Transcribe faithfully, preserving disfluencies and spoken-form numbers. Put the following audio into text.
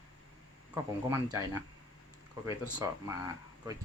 ก็ผมก็มั่นใจนะ ก็เคยทดสอบมาก็